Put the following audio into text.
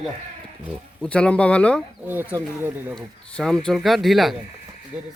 উঁচা লম্বা ভালো, চামচলকা ঢিলা।